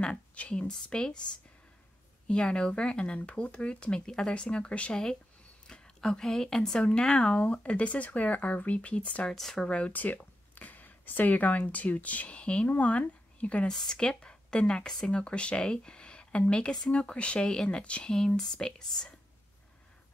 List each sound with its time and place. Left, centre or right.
0.0 s speech: left
2.2 s speech: centre
5.7 s a woman's voice: centre
7.3 s speech: left
9.3 s speech: centre
9.7 s speech: left
9.9 s a woman's voice: left
13.7 s a woman's voice: centre